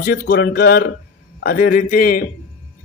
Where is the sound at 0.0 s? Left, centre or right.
Left.